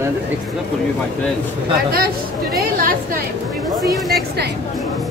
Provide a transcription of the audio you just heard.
Extra for you, my friends. Kardeş, today last time. We will see you next time.